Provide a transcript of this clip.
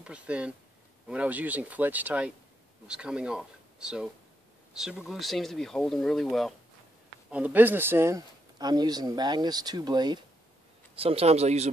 Thin, and when I was using Fletch Tight, it was coming off. So super glue seems to be holding really well. On the business end, I'm using Magnus 2-blade. Sometimes I use a